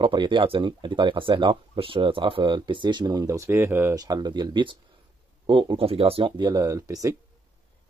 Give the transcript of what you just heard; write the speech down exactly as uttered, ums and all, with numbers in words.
Propriétés عاوتاني هذه طريقه سهلة باش تعرف ال PC شمن Windows فيه، شحال ديال ال bits وال configuration ديال ال PC.